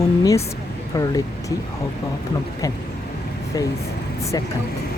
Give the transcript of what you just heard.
Municipality of Phnom Penh, Phase Second.